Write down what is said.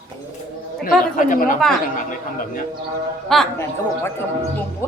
ป้าเป็นคนอย่างนี้ป้า หนักๆเลยทำแบบเนี้ย ป้า ก็บอกว่าทำ